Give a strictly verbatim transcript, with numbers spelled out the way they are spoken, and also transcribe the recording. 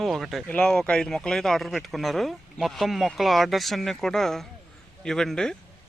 ఒకటే. ఇలా ఒక ఐదు మొక్కలు అయితే ఆర్డర్ పెట్టుకున్నారు. మొత్తం మొక్కల ఆర్డర్స్ అన్ని కూడా ఇవ్వండి.